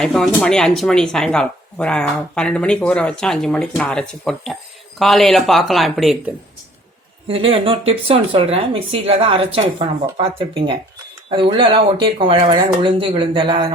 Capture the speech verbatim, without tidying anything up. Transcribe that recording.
இப்போ வந்து மணி அஞ்சு மணி சாயங்காலம். ஒரு பன்னெண்டு மணிக்கு ஊற வச்சேன், அஞ்சு மணிக்கு நான் அரைச்சி போட்டேன். காலையில் பார்க்கலாம் எப்படி இருக்குன்னு. இதுலேயே இன்னொரு டிப்ஸ் ஒன்று சொல்கிறேன். மிக்சியில் தான் அரைச்சோம் இப்போ நம்ம பார்த்துருப்பீங்க. அது உள்ளெல்லாம் ஒட்டியிருக்கும் வழ வழன்னு உளுந்து விழுந்தெல்லாம்.